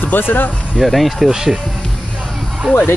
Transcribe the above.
To bust it up? Yeah, they ain't steal shit. What? They